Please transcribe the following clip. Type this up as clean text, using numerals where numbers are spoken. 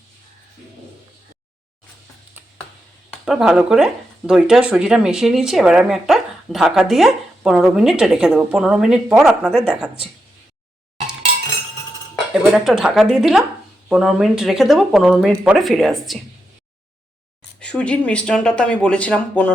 এবার ভালো করে দইটা সুজিটা মিশিয়ে নিয়েছি। এবার আমি একটা ঢাকা দিয়ে 15 মিনিট রেখে দেবো। 15 মিনিট পর আপনাদের দেখাচ্ছি। এবার একটা ঢাকা দিয়ে দিলাম, 15 মিনিট রেখে দেবো। 15 মিনিট পরে ফিরে আসছি। সুজির মিশ্রণটা তো আমি বলেছিলাম 15